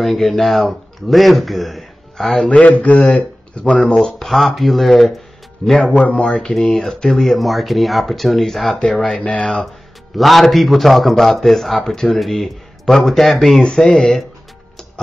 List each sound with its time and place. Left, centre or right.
0.0 s speech: centre
2.5 s a man's voice: left
3.8 s speech: centre
5.9 s a man's voice: left
6.4 s speech: centre
9.2 s a man's voice: left
10.1 s speech: centre
11.8 s speech: centre
12.1 s speech: centre
13.6 s speech: centre